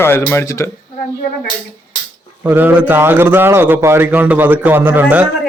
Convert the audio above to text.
ഇത് മേടിച്ചിട്ട് ഒരാള് താകൃതാളമൊക്കെ പാടിക്കൊണ്ട് പതുക്കെ വന്നിട്ടുണ്ട്.